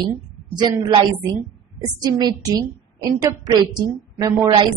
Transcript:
Generalizing, estimating, interpreting, memorizing.